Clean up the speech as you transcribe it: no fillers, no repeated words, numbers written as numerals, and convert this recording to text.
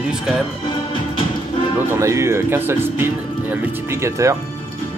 Quand même. L'autre, on a eu qu'un seul spin et un multiplicateur.